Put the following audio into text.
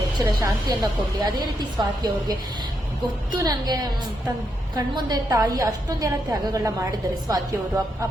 ಚಿರ ಶಾಂತಿಯನ್ನ ಕೊಡಲಿ. ಅದೇ ರೀತಿ ಸ್ವಾತಿ ಅವ್ರಿಗೆ ಗೊತ್ತು ನನಗೆ, ತನ್ನ ಕಣ್ಮುಂದೆ ತಾಯಿ ಅಷ್ಟೊಂದೆಲ್ಲ ತ್ಯಾಗಗಳನ್ನ ಮಾಡಿದ್ದಾರೆ ಸ್ವಾತಿ ಅವರು.